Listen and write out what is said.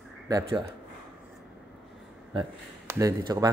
Đẹp chưa? Đấy, lên thì cho các bác.